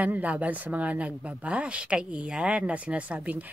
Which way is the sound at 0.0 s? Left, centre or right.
Right.